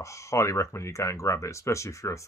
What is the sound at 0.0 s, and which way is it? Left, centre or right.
Speech, left.